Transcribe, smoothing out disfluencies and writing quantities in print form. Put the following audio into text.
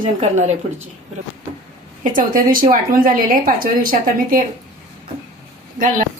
करणार आहे पुढची. हे चौथ्या दिवशी वाटून झालेले आहे. पाचव्या दिवशी आता मी ते घालणार.